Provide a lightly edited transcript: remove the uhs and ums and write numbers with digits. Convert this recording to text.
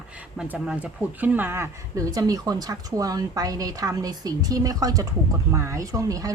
มันกำลังจะผุดขึ้นมา หรือจะมีคนชักชวนไปในทำในสิ่งที่ไม่ค่อยจะถูกกฎหมาย ช่วงนี้ให้